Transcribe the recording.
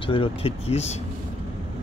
Two little titties.